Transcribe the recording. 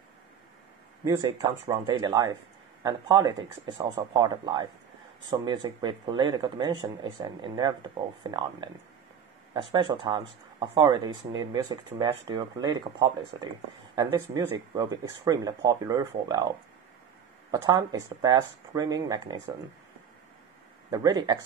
Music comes from daily life, and politics is also part of life, so music with political dimension is an inevitable phenomenon. At special times, authorities need music to match their political publicity, and this music will be extremely popular for a while. But time is the best priming mechanism. The really